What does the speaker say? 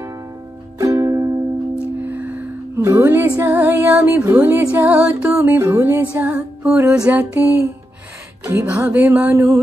ভুলে যাই আমি, ভুলে যাও তুমি, ভুলে যাক পুরো জাতি, কিভাবে মানুষ।